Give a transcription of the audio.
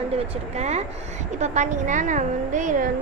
வந்து வச்சுருக்கேன். இப்போ பார்த்தீங்கன்னா நான் வந்து இதை வந்து.